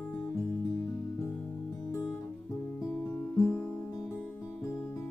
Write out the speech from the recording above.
(no speech)